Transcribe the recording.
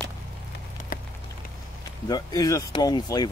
There is a strong flavour.